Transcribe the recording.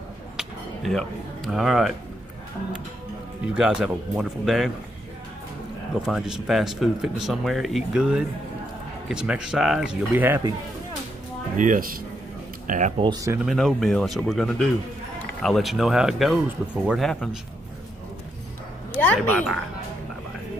Yep. All right. You guys have a wonderful day. Go find you some fast food fitness somewhere. Eat good. Get some exercise. You'll be happy. Yes. Apple cinnamon oatmeal. That's what we're going to do. I'll let you know how it goes before it happens. Say bye-bye. Bye-bye.